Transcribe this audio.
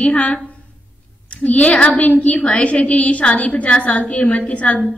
हाँ, ये अब इनकी ख्वाहिश है कि ये शादी 50 साल के मर्द के साथ।